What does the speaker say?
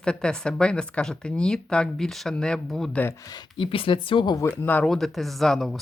Себе і не скажете: "Ні, так більше не буде". І після цього ви народитесь заново.